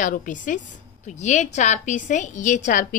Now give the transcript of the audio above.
चारों पीसेस। तो ये 4 पीस हैं, ये 4 पीस।